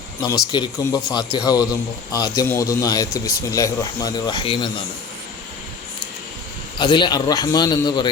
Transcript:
നമസ്കരിക്കുമ്പോൾ ഫാത്തിഹ ഓതുമ്പോൾ ആദ്യം ഓതുന്ന ആയത്ത് ബിസ്മില്ലാഹിർ റഹ്മാനിർ റഹീം എന്നാണ്. അതിലെ അർ-റഹ്മാൻ എന്ന് പറയുന്നത്.